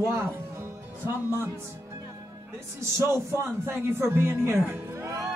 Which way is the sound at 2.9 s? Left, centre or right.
Right.